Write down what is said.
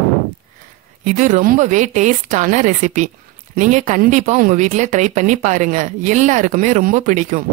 இது ரொம்பவே டேஸ்டான ரெசிபி. நீங்கள் கண்டிப்பாக உங்கள் வீட்டில் ட்ரை பண்ணி பாருங்கள், எல்லாருக்குமே ரொம்ப பிடிக்கும்.